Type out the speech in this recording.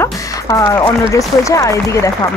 অন্য ড্রেস পরেছে। আর এদিকে দেখো।